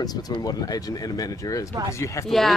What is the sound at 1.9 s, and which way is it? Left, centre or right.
Speech, left.